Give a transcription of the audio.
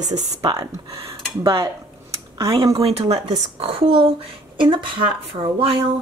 This is spun, but I am going to let this cool in the pot for a while.